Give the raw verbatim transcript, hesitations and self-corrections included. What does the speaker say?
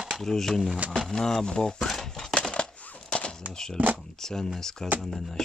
Drużyna A na bok. Za wszelką cenę skazane na